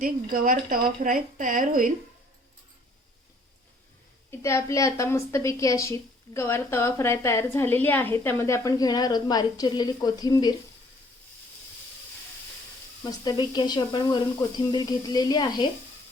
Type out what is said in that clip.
ते गवार तवा फ्राय तयार होईल. इथे आपल्या आता मस्तपैकी अशी गवार तवा फ्राय तयार झालेली आहे. त्यामध्ये आपण घेणार आहोत बारीक चिरलेली कोथिंबीर. मस्तपैकी अशी आपण वरून कोथिंबीर घेतलेली आहे.